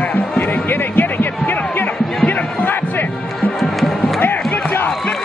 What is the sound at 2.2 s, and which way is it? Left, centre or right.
Music, left.